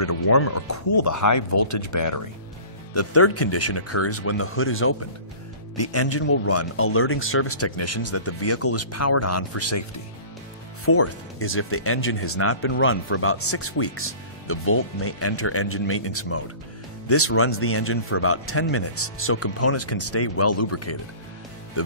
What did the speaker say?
To warm or cool the high voltage battery. The third condition occurs when the hood is opened. The engine will run, alerting service technicians that the vehicle is powered on for safety. Fourth is if the engine has not been run for about 6 weeks, the Volt may enter engine maintenance mode. This runs the engine for about 10 minutes so components can stay well lubricated. The